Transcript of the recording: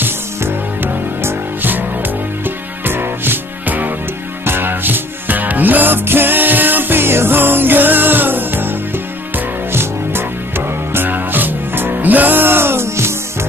Love can be a hunger. Love.